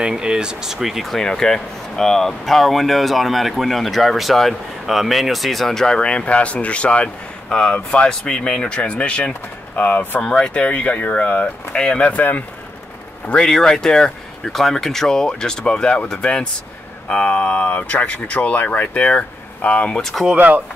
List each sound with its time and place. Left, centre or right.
0.0 s speech: centre; by 10.2 s left
10.2 s speech: centre
12.0 s speech: left
13.3 s speech: centre
20.0 s speech: centre
20.3 s speech: right